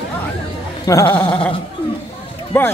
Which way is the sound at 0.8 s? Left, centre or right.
Centre.